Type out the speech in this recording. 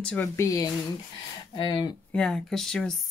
To a being, yeah, because she was.